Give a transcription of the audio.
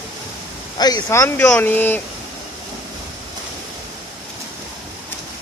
はい、3秒2。